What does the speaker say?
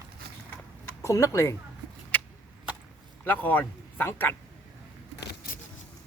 คมนักเลง ละครสังกัด